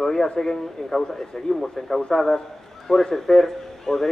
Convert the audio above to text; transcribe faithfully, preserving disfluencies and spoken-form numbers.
Todavía seguen encausa, e seguimos encausadas por exercer o dereito.